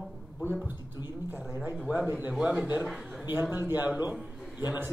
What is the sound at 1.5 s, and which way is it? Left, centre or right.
Speech, right.